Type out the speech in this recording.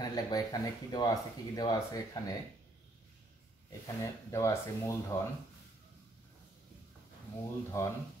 এখানে লিখবা, এখানে কি দেওয়া আছে, কি কি দেওয়া আছে এখানে? এখানে দেওয়া আছে মূলধন, মূলধন।